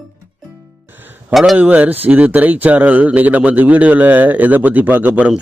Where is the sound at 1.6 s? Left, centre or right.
Right.